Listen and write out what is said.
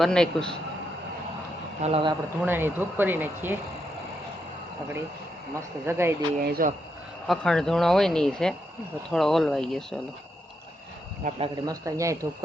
કરી નાખ્યું. હાલો, હવે આપણે ધૂણાની ધૂપ કરી નાખીએ. આગળ મસ્ત જગાઈ દઈએ. અહીં જો અખંડ ધૂણો હોય ને એ છે, તો થોડો ઓલવાઈ ગયો. ચલો, આપણે આગળ મસ્ત અહીંયા ધૂપ.